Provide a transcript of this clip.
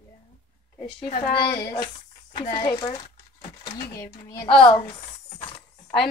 Okay, she found a piece of paper you gave to me. And oh. I